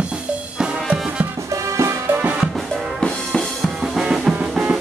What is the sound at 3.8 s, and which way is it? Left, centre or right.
Drum kit, centre.